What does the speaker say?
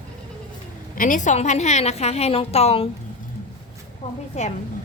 อันนี้2,500นะคะ ให้น้องตอง ของพี่แชมป์